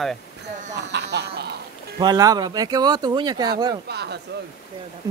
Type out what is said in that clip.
A ver. Palabra, es que vos tus uñas que fueron.